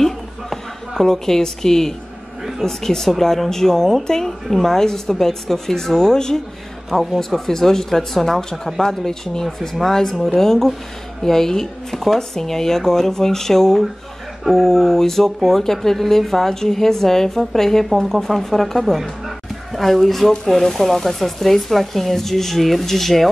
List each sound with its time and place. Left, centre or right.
0.0 s a sound: centre
1.0 s speech: centre
3.0 s speech: centre
6.9 s speech: centre
18.9 s music: centre
19.8 s speech: centre